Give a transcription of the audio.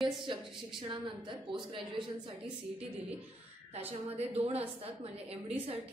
शिक्षणानंतर post ग्रॅज्युएशनसाठी CET दिली. त्याच्यामध्ये दोन असतात, म्हणजे MDसाठी.